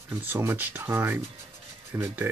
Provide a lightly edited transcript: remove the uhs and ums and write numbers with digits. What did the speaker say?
And so much time in a day.